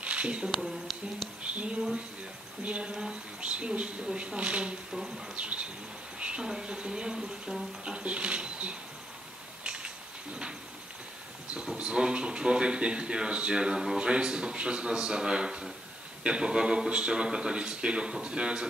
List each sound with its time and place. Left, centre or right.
0.0 s a sound: right
0.5 s speech: centre
1.4 s speech: right
4.9 s speech: centre
5.3 s speech: right
9.6 s a sound: right
11.5 s speech: right